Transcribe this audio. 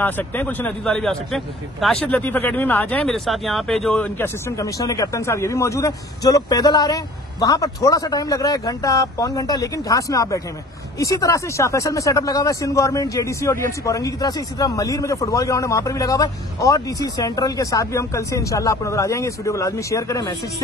आ सकते हैं, गुलशन हदीद वाले भी आ सकते हैं। राशिद लतीफ़ अकेडमी में आ जाएं। मेरे साथ यहाँ पे जो इनके असिस्टेंट कमिश्नर है कैप्टन साहब, ये भी मौजूद है। जो लोग पैदल आ रहे हैं वहां पर थोड़ा सा टाइम लग रहा है, घंटा पौन घंटा, लेकिन घास में आप बैठे हुए हैं। इसी तरह से शाह फैसल में सेटअप लगा हुआ है सिंध गवर्नमेंट, जेडीसी और डीएमसी कोरंगी की तरह से। इसी तरह मलीर में जो फुटबॉल ग्राउंड है वहां पर भी लगा हुआ है और डीसी सेंट्रल के साथ भी हम कल से इंशाल्लाह आपको नजर आ जाएंगे। इस वीडियो को लाजमी शेयर करें, मैसेज।